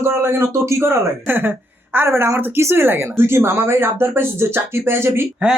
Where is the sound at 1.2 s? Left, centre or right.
Right.